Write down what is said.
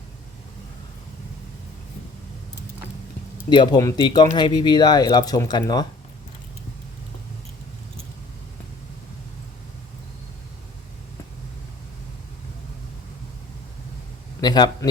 เดี๋ยวผมตีกล้องให้พี่ๆได้รับชมกันเนาะ นะครับ